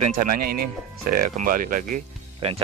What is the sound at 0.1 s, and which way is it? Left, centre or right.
Speech, right.